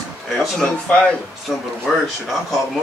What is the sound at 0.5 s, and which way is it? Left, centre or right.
Speech, centre.